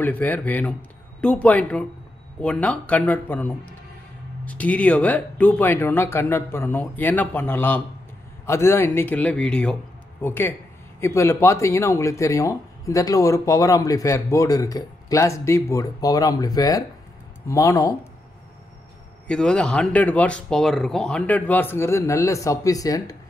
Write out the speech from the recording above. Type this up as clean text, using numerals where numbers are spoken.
Amplifier வேணும். 2.1ஆக convert பண்ணணும். ஸ்டீரியோவை 2.1ஆக convert பண்ணணும். என்ன பண்ணலாம், அதுதான் இன்றைக்கி உள்ள வீடியோ. ஓகே, இப்போ இதில் பார்த்தீங்கன்னா உங்களுக்கு தெரியும், இந்த இடத்துல ஒரு power amplifier board இருக்குது. Class D board, power amplifier mono. இது வந்து 100 வாட்ஸ் பவர் இருக்கும். 100 வாட்ஸுங்கிறது நல்ல சஃபிஷியன்ட்.